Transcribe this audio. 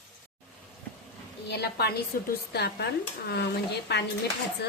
याला पाणी सुटूसतं आपण, म्हणजे पाणी मिठाचं.